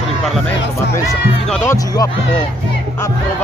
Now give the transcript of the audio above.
In Parlamento, ma penso, fino ad oggi io ho approvato.